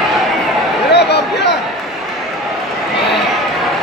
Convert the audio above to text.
Get up, get up.